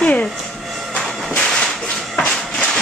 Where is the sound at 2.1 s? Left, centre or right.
Left.